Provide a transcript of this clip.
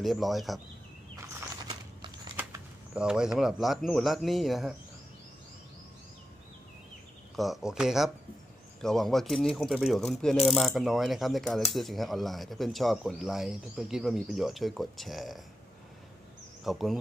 เรียบร้อยครับ ก็เอาไว้สำหรับรัดนู่นรัดนี่นะฮะ ก็โอเคครับ ก็หวังว่าคลิปนี้คงเป็นประโยชน์กับเพื่อนๆได้ไม่มากก็น้อยนะครับในการเลือกซื้อสินค้าออนไลน์ถ้าเพื่อนชอบกดไลค์ถ้าเพื่อนคิดว่ามีประโยชน์ช่วยกดแชร์ ขอบคุณ